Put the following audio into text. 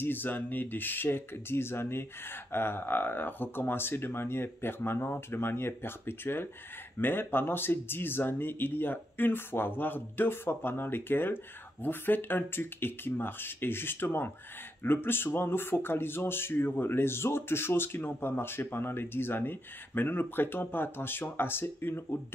10 années d'échecs, 10 années à recommencer de manière permanente, de manière perpétuelle. Mais pendant ces 10 années, il y a une fois, voire deux fois pendant lesquelles vous faites un truc et qui marche. Et justement, le plus souvent, nous focalisons sur les autres choses qui n'ont pas marché pendant les 10 années, mais nous ne prêtons pas attention à ces une ou deux.